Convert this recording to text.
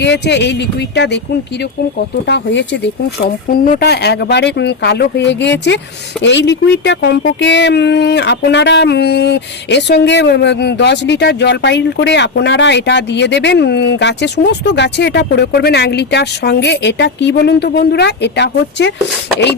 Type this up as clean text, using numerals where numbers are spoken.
গিয়েছে। এই লিকুইডটা দেখুন কীরকম কতটা হয়েছে, দেখুন সম্পূর্ণটা একবারে কালো হয়ে গিয়েছে। এই লিকুইডটা কমপক্ষে আপনারা এর সঙ্গে 10 লিটার জল পাইল করে আপনারা এটা দিয়ে দেবেন গাছে, সমস্ত গাছে এটা প্রয়োগ করবেন 1 লিটার সঙ্গে। এটা কি বলুন তো বন্ধুরা, এটা হচ্ছে এই